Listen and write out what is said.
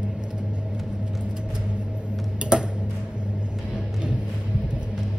(no speech)